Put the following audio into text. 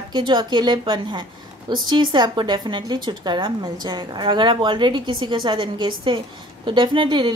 आपके जो अकेलेपन है उस चीज़ से आपको डेफिनेटली छुटकारा मिल जाएगा। और अगर आप ऑलरेडी किसी के साथ एंगेज थे तो डेफिनेटली।